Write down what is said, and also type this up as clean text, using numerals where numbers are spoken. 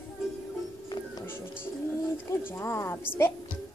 Brush your teeth. Good job. Spit.